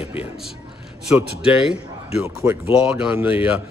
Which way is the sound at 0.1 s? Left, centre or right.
Centre.